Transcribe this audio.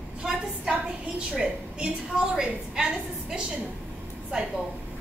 Time to stop the hatred, the intolerance, and the suspicion cycle.